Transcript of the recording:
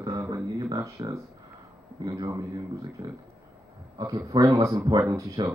اولیه یه بخشی از می‌گن جامعه امروزه که Okay, for him it was important to show.